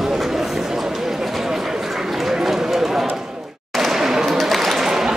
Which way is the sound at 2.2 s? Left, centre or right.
Centre.